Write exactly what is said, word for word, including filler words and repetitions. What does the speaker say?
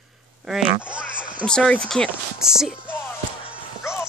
Alright. I'm sorry if you can't see it.